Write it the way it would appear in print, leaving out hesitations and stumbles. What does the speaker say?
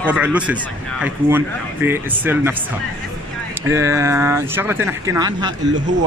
ربع ال losses حيكون في ال cell نفسها. شغله ثانية حكينا عنها اللي هو.